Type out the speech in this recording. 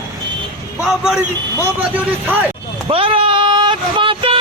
माओवादी। Bharat Mata.